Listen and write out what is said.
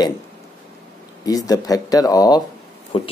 10 is the factor of 40।